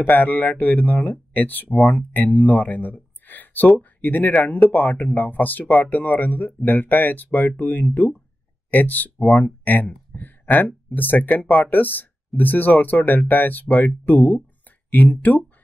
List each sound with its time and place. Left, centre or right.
0.0 s speech: left